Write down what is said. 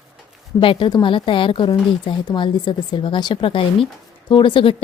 Batter तुम्हाला तयार करून घ्यायचं आहे. तुम्हाला दिसत असेल बघा, अशा प्रकारे मी थोडंसं घट्ट.